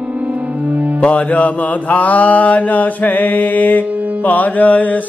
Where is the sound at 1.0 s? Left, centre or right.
Left.